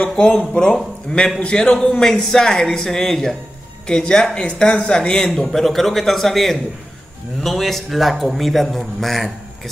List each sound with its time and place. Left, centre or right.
0.2 s speech: left
1.1 s a man's voice: left
1.4 s speech: centre
5.4 s a man's voice: centre